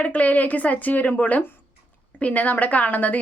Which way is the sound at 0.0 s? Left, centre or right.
Left.